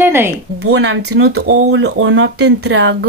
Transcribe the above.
Bun, am ținut oul o noapte întreagă.